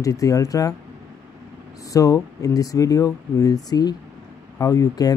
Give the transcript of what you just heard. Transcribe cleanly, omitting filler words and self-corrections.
23 Ultra. So in this video we will see how you can